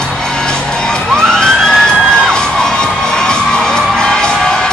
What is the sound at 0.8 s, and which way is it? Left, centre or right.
Emergency vehicle, centre.